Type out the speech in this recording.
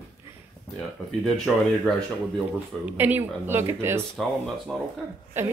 Yeah, if you did show any aggression, it would be over food. And look at this. Just tell them that's not okay.